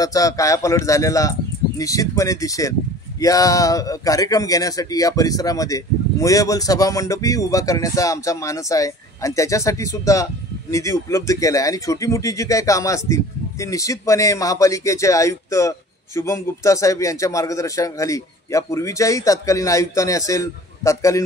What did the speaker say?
कायापालट झालेला निश्चितपणे दिसेल. या कार्यक्रम घेण्यासाठी या परिसरामध्ये मुव्हेबल सभामंडपही उभा करण्याचा आमचा मानस आहे आणि त्याच्यासाठी सुद्धा निधी उपलब्ध केला आहे. आणि छोटी मोठी जी काही कामं असतील ती निश्चितपणे महापालिकेचे आयुक्त शुभम गुप्ता साहेब यांच्या मार्गदर्शनाखाली या पूर्वीच्याही तत्कालीन आयुक्ताने असेल, तत्कालीन.